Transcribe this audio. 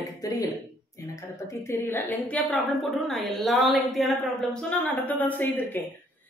எனக்கு தெரியல, எனக்கு அதை பற்றி தெரியல. லெங்க்தியாக ப்ராப்ளம் போட்டுரும். நான் எல்லா லெங்க்தியான ப்ராப்ளம்ஸும் நான் நடத்த தான் செய்திருக்கேன்.